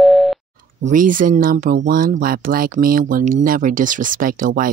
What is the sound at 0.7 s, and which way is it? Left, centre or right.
Speech, right.